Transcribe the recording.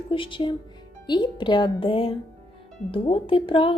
Кущем і пряде. Доти прала.